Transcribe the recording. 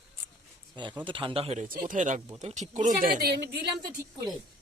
ভাই, এখনো তো ঠান্ডা হয়ে রয়েছে, কোথায় রাখবো? তো ঠিক করেও দেয় না। আমি দিলাম তো ঠিক করে।